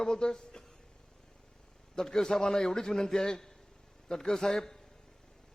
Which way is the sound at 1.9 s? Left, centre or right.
Centre.